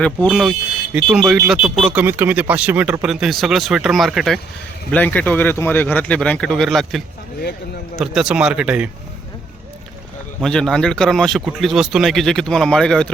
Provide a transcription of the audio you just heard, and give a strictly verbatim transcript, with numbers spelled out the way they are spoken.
हे पूर्ण इथून बघितलं तर पुढं कमीत कमी ते पाचशे मीटरपर्यंत हे सगळं स्वेटर मार्केट आहे. ब्लँकेट वगैरे, तुम्हाला घरातले ब्लँकेट वगैरे लागतील तर त्याचं मार्केट आहे. म्हणजे नांदेडकरांना अशी कुठलीच वस्तू नाही की जे की तुम्हाला माळेगाव.